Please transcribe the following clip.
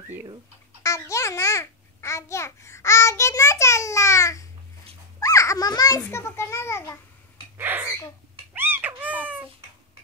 You. आ गया ना, आ गया, आगे ना चलना। मम्मा इसको पकड़ना लगा इसको। ऐसे।